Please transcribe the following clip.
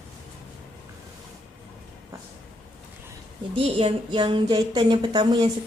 Jadi yang jahitan yang pertama yang